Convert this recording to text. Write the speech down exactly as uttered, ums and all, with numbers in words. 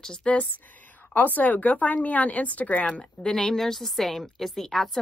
As this. Also, go find me on Instagram. The name there's the same. Is the at